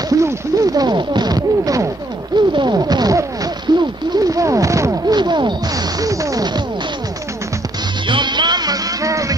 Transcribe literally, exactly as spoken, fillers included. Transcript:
Exclusivo, vivo, vivo, exclusivo, vivo, vivo. Your mama's calling.